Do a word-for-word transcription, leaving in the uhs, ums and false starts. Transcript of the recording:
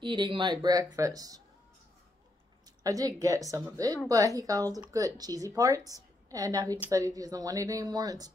Eating my breakfast. I did get some of it, but he got all the good cheesy parts, and now he decided he doesn't want it anymore. It's